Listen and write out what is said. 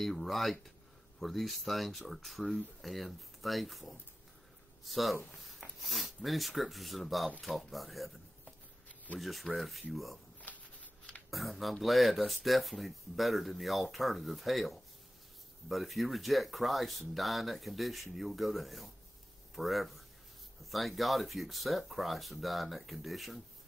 Write, for these things are true and faithful. So, many scriptures in the Bible talk about heaven. We just read a few of them. I'm glad that's definitely better than the alternative, hell. But if you reject Christ and die in that condition, you'll go to hell forever. Thank God if you accept Christ and die in that condition,